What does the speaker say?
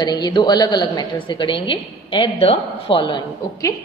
करेंगे, दो अलग अलग मेथड से करेंगे। Add the following, okay.